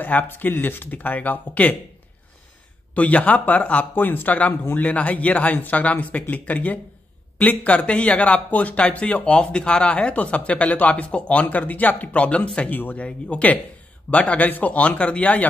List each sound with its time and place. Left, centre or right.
0.0 s speech: left
2.9 s speech: left